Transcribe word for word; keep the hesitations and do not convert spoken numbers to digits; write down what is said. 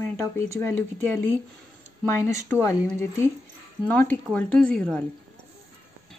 Of Aichi value किती आली? Minus two आली, म्हणजे ती not equal to zero आली.